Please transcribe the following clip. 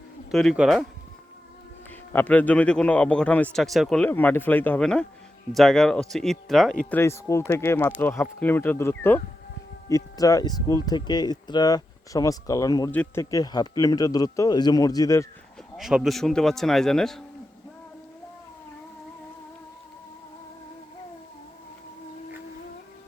তৈরি করা। আপনার জমিতে কোনো অবকাঠামো স্ট্রাকচার করলে মাটি ফেলাইতে হবে না। জায়গার হচ্ছে ইত্রা, ইত্রা স্কুল থেকে মাত্র হাফ কিলোমিটার দূরত্ব। ইত্রা স্কুল থেকে, ইত্রা সমাজ কল্যাণ মসজিদ থেকে হাফ কিলোমিটার দূরত্ব। এই যে মসজিদের শব্দ শুনতে পাচ্ছেন আইজানের।